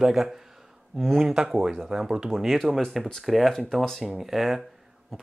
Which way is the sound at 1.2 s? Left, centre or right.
Centre.